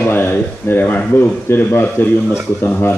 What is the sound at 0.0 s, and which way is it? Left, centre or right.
A man's voice, left.